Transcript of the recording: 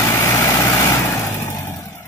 (no speech)